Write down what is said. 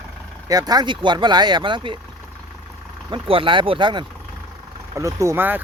แอบทางที่กวาดมาหลาย แอบมาทางพี้ มันกวาดหลายโพดทางนั้น เอารถตู้มา